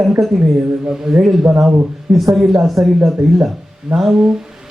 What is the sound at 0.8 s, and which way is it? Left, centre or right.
Speech, right.